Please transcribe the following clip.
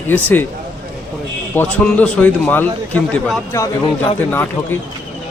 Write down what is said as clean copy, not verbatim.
এসে পছন্দ সহিত মাল কিনতে পারে এবং যাতে না ঠকে।